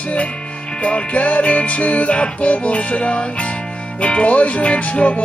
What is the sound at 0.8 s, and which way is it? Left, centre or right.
Music, left.